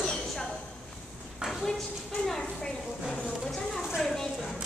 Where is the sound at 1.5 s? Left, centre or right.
Centre.